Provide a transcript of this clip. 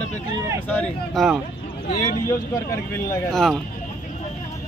ప్రతి ఒక్కసారి ఏ నియోజకవర్గానికి వెళ్ళినా కానీ.